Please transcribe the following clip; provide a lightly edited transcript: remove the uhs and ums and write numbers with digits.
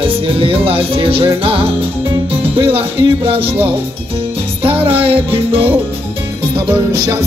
Поселилась тишина, было и прошло, старое кино, с тобою сейчас.